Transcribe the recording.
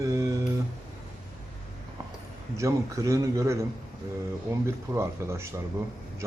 Camın kırığını görelim. 11 Pro arkadaşlar bu.